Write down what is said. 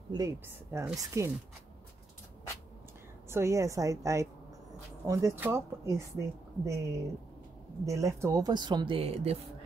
Lips, skin. So yes, I on the top is the leftovers from the